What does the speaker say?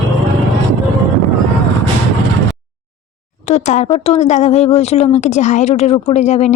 তো তারপর তোমাদের দাদাভাই বলছিল আমাকে যে হাই রোডের উপরে যাবে।